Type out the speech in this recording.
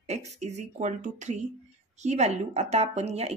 X is equal to 3 he value आता आपण या.